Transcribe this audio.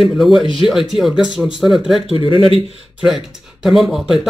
اللي هو ال GIT أو ال gastrointestinal tract وال urinary tract، تمام. طيب.